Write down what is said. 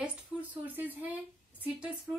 Best food sources हैं citrus fruit.